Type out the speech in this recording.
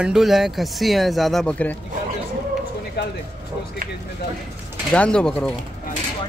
अंडुल है, खस्सी है, ज़्यादा बकरे। निकाल दे उसको, उसको निकाल दे, उसको उसके केज में डाल दे। जान दो बकरों को।